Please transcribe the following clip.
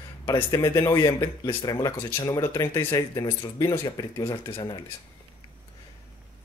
Para este mes de noviembre les traemos la cosecha número 36 de nuestros vinos y aperitivos artesanales.